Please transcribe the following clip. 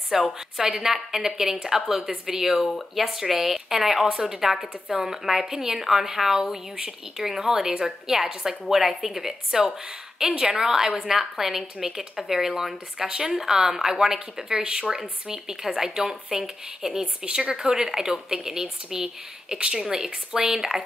So I did not end up getting to upload this video yesterday, and I also did not get to film my opinion on how you should eat during the holidays, or yeah, just like what I think of it. So in general, I was not planning to make it a very long discussion. I want to keep it very short and sweet because I don't think it needs to be sugar-coated. I don't think it needs to be extremely explained. I